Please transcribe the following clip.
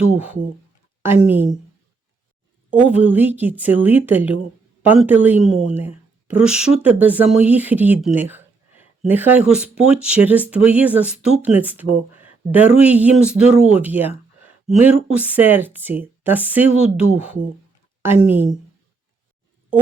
Духу. Амінь. О великий цілителю Пантелеймоне, прошу тебе за моїх рідних. Нехай Господь через Твоє заступництво дарує їм здоров'я, мир у серці та силу духу. Амінь.